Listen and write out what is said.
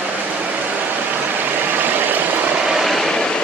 (no speech)